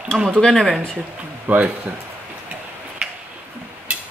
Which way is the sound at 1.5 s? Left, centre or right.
Right.